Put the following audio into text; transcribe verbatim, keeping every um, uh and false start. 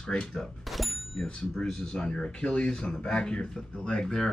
Scraped up. You have some bruises on your Achilles, on the back of your th- leg there.